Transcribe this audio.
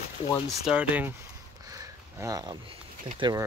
One starting. I think they were